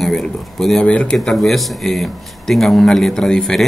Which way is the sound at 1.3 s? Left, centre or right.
Centre.